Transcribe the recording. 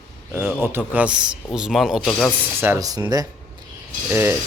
Otogaz, uzman otogaz servisinde.